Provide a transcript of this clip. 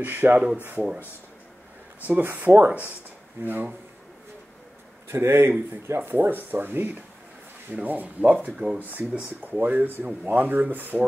Shadowed forest. So the forest, you know, today we think, yeah, forests are neat. You know, I'd love to go see the sequoias, you know, wander in the forest.